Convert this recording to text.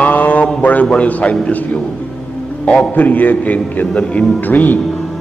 बड़े बड़े साइंटिस्ट ये होंगे। और फिर ये कि इनके अंदर इंट्रीग।